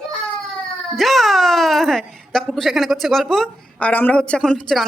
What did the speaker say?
জয়। তা কুটুস এখানে করছে গল্প, আর আমরা হচ্ছে এখন হচ্ছে।